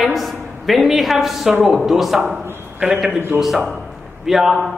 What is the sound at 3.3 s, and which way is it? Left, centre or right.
Speech, right.